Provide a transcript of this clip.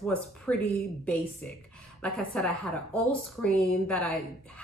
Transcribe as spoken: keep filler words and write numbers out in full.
Was pretty basic. Like I said, I had an old screen that I